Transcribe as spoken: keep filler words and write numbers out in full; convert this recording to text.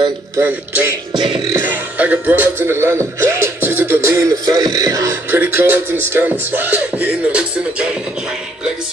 Panda, panda, panda. I got broads in Atlanta. Just to lean the family. Credit cards and the scammers. Hitting the licks in the van. Legacy.